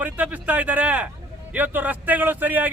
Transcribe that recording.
ಪರಿತಪಿಸ್ತಾ ಇದ್ದಾರೆ. ಇವತ್ತು ರಸ್ತೆಗಳು ಸರಿಯಾಗಿ.